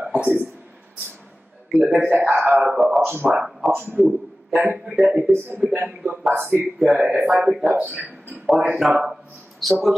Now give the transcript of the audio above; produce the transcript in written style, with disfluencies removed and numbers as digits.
Hatcheries. That's option one. Option two, can it be done? This can be done in the plastic FRP tubs or a drum. Suppose.